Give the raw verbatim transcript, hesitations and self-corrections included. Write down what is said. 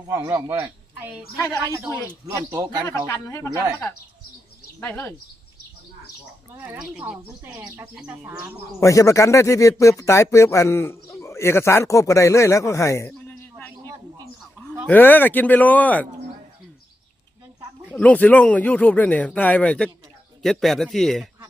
ฟ้องร้องบ่ได้ ไอ้ ใครจะไอ้คุย ร่วมโตกันเขา ให้ประกันให้ประกัน เลย ประกันได้เลย ของผู้แต่ตาสีตาสา ไว้เก็บประกันได้ชีวิตปึ๊บตายปึ๊บอันเอกสารครบก็ได้เลยแล้วก็ให้ เออก็กินไปโลด ลุงสิลง YouTube ด้วยเนี่ยตายไปจักเจ็ดแปดนาที